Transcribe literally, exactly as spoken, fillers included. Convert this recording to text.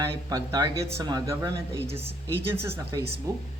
Pag-target sa mga government agencies na Facebook.